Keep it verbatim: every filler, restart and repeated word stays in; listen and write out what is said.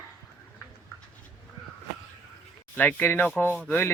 Like કરી નાખો, જોઈ.